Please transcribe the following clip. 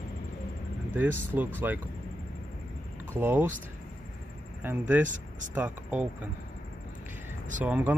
This looks like closed and this stuck open. So I'm gonna